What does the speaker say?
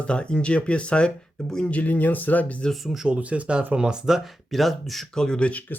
Daha ince yapıya sahip ve bu inceliğin yanı sıra bizlere sunmuş olduğu ses performansı da biraz düşük kalıyordu açıkçası.